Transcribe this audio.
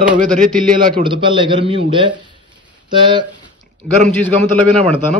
वे तो रेतीले इलाके उड़े तो पहले ही गर्मी उड़े, तो गर्म चीज का मतलब ये ना बनता ना।